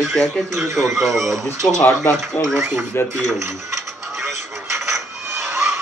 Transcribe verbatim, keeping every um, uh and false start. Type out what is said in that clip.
क्या क्या चीजें तोड़ता होगा, जिसको हाथ डालता होगा टूट जाती होगी। 이런 식으로.